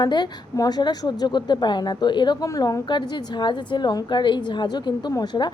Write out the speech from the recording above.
আমাদের মশারা সহ্য করতে পারে না। তো এরকম লঙ্কার যে ঝাঁঝ আছে, লঙ্কার এই ঝাঁঝও কিন্তু মশারা।